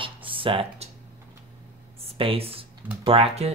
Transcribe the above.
Set space bracket.